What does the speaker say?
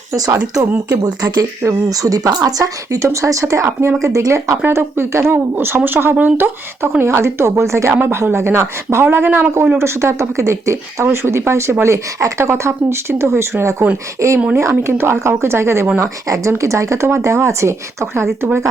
আদিত্য মুখে বলতে থাকে সুদীপা, আচ্ছা রিতম স্যারের সাথে আপনি আমাকে দেখলে আপনারা তো কেন সমস্যা হয় বলুন তো? তখনই আদিত্য বলতে থাকে, আমার ভালো লাগে না, ভালো লাগে না আমাকে ওই লোকটার সাথে আপনাকে দেখতে। তখন সুদীপা এসে বলে, একটা কথা আপনি নিশ্চিন্ত হয়ে শুনে রাখুন, এই মনে আমি কিন্তু আর কাউকে জায়গা দেবো না, একজনকে জায়গা তো আমার দেওয়া আছে। তখন আদিত্য বলে,